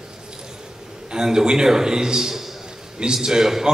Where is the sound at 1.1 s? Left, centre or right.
Right.